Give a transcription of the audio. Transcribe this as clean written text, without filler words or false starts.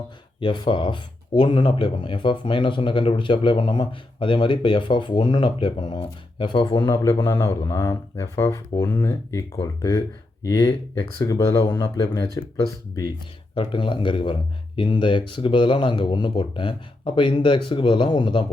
F of ஒன்றுன்னு apply பண்ணணும். F of minus ஒன்று கண்டுபிடிச்சி அப்ளை பண்ணோமா? அதே மாதிரி இப்போ எஃப் ஆஃப் ஒன்றுன்னு அப்ளை பண்ணணும். எஃப் ஆஃப் ஒன்று அப்ளை பண்ணால் என்ன வருதுன்னா, எஃப் ஆஃப் ஒன்று ஈக்குவல் டு ஏ எக்ஸுக்கு பதிலாக ஒன்று அப்ளை பண்ணியாச்சு, ப்ளஸ் பி. கரெக்டுங்களா? இங்கே இருக்குது பாருங்கள். இந்த எக்ஸுக்கு பதிலாக நான் இங்கே ஒன்று போட்டேன். அப்போ இந்த எக்ஸுக்கு பதிலாக ஒன்று தான்.